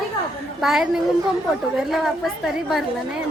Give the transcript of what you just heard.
बाहेर निघून पण फोटो भरला वापस तरी भरला नाही.